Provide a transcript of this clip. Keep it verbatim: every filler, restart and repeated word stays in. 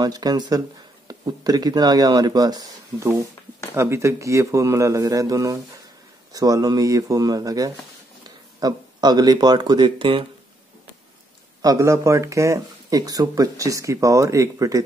पाँच कैंसिल, तो उत्तर कितना आ गया हमारे पास, दो। अभी तक ये फॉर्मूला लग रहा है, दोनों सवालों में ये फॉर्मूला लगा है। अब अगले पार्ट को देखते हैं। अगला पार्ट क्या है, एक सौ पच्चीस की पावर एक बटे।